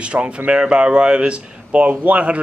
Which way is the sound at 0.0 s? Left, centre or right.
Right.